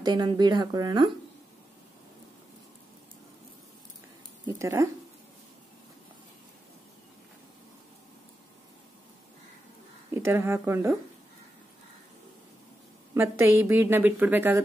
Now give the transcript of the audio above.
ಮತ್ತೆ ಇನ್ನೊಂದು ಬೀಡ್ ಹಾಕೊಳ್ಳೋಣ ಈ ತರ. ಈ ತರ ಹಾಕೊಂಡು ಮತ್ತೆ ಈ ಬೀಡ್ನ ಬಿಟ್ಬಿಡ್ಬೇಕಾಗುತ್ತೆ.